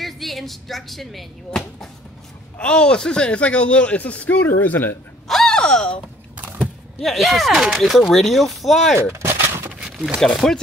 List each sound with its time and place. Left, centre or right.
0.0 s speech: centre
2.5 s speech: centre
5.3 s gasp: centre
6.3 s a sound: right
7.0 s speech: centre
9.1 s gunshot: right
9.7 s a sound: centre
10.2 s speech: centre